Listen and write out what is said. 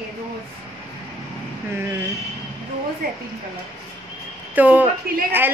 रोज है pink colour. तो।